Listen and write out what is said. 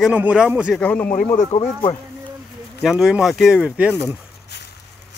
Que nos muramos, si acaso nos morimos de COVID, pues ya anduvimos aquí divirtiéndonos.